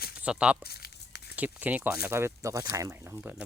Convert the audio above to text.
Stop คลิปแค่นี้ก่อนแล้วก็ถ่ายใหม่นะเพื่อน